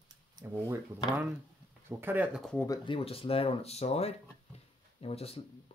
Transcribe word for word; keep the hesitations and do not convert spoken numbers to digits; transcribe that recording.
And we'll work with one. So we'll cut out the core bit there, we'll just lay it on its side, and we'll just